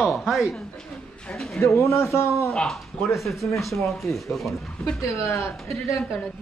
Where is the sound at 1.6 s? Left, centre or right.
Left.